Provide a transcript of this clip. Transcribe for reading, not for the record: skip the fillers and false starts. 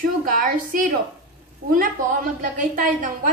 Sugar syrup. Una po, maglagay tayo ng